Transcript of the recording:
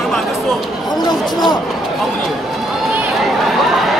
얼마 안 됐어. 아무나 웃지 마. 아무니.